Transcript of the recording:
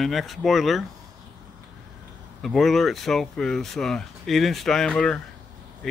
My next boiler. The boiler itself is 8-inch diameter,